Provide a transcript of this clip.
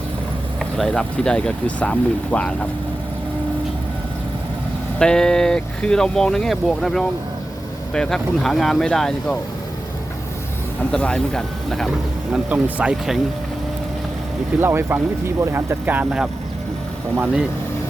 รายรับที่ได้ก็คือ30,000กว่าครับ แต่คือเรามองในแง่บวกนะพี่น้อง แต่ถ้าคุณหางานไม่ได้นี่ก็ อันตรายเหมือนกันนะครับงั้นต้องสายแข็ง นี่คือเล่าให้ฟังวิธีบริหารจัดการนะครับ ประมาณนี้